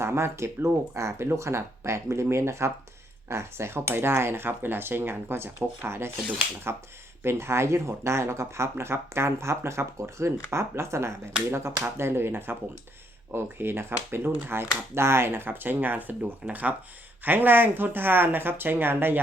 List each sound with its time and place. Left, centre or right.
0.0 s speech: right